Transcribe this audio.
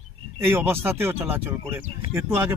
এই অবস্থাতেও চলাচল করে। একটু আগে।